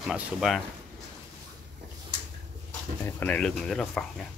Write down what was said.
Mã số 3. Đây, con này lưng rất là phẳng nhé.